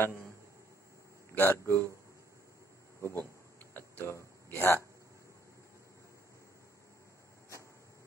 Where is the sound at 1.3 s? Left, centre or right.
Left.